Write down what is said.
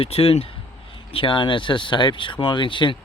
Bütün kainata sahip çıxmaq üçün.